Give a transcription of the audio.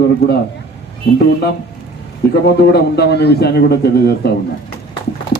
వరకు కూడా ఉంటూ ఉన్నాం. ఇక ముందు కూడా ఉంటామనే విషయాన్ని కూడా తెలియజేస్తా ఉన్నా.